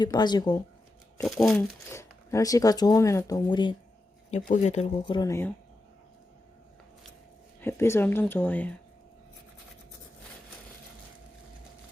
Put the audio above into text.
빠지고 조금 날씨가 좋으면 또 물이 예쁘게 들고 그러네요. 햇빛을 엄청 좋아해요.